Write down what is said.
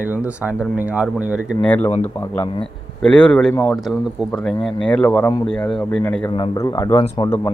மணிலேருந்து சாயந்தரம் நீங்கள் 6 மணி வரைக்கும் நேரில் வந்து பார்க்கலாமுங்க. வெளியூர் வெளி மாவட்டத்துலேருந்து கூப்பிட்றீங்க, நேரில் வர முடியாது அப்படின்னு நினைக்கிற நண்பர்கள் அட்வான்ஸ் மட்டும்.